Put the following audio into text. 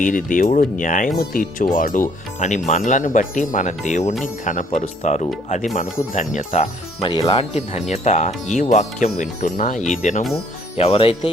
వీరి దేవుడు న్యాయము తీర్చువాడు అని మనలను బట్టి మన దేవుణ్ణి ఘనపరుస్తారు. అది మనకు ధన్యత. మరి ఇలాంటి ధన్యత ఈ వాక్యం వింటున్న ఈ దినము ఎవరైతే